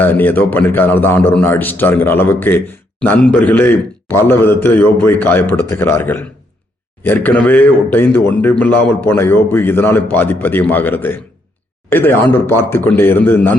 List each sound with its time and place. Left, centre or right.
0.0 s a man's voice: centre